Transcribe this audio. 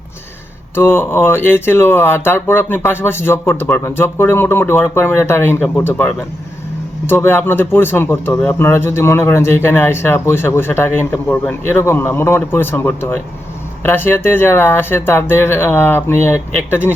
তো এই ছিল। আর তারপর আপনি পাশাপাশি জব করতে পারবেন, জব করে মোটামুটি ওয়ার্ক পারমিটের টাকা ইনকাম করতে পারবেন। তবে আপনাদের পরিশ্রম করতে হবে। আপনারা যদি মনে করেন যে এখানে আইসা বৈশা বৈশা টাকা ইনকাম করবেন, এরকম না, মোটামুটি পরিশ্রম করতে হয়। রাশিয়াতে যারা আসে তাদের আপনি একটা জিনিস।